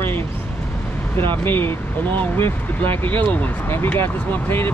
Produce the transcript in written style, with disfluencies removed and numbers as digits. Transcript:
Frames that I made along with the black and yellow ones. And we got this one painted.